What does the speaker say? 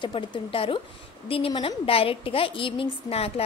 ఇష్టపడుతుంటారు. దీన్ని మనం డైరెక్ట్గా ఈవినింగ్ స్నాక్.